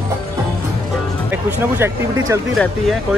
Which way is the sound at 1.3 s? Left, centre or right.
Centre.